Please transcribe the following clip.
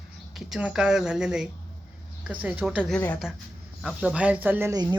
Kitchen काळं झालेलं आहे. कसं आहे, छोटं घर आहे. आता आपलं बाहेर चाललेलं आहे.